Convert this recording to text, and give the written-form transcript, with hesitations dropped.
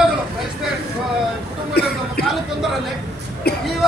ರೈತ ಕುಟುಂಬಗಳು ನಮ್ಮ ತಾಲೂಕೊಂದರಲ್ಲಿ. ಈ.